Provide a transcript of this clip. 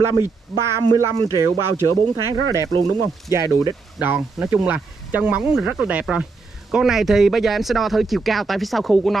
35 triệu bao chữa 4 tháng, rất là đẹp luôn đúng không? Dài đùi đít đòn, nói chung là chân móng rất là đẹp rồi. Con này thì bây giờ em sẽ đo thử chiều cao tại phía sau khu của nó.